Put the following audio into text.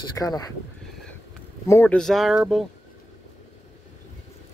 Is kind of more desirable.